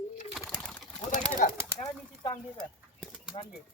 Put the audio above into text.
ওই বাড়িতে রাখ। নিচে টান দিয়ে।